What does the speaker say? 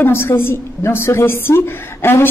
Dans ce récit un